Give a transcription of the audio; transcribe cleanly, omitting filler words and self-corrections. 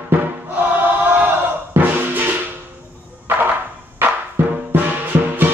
(no speech)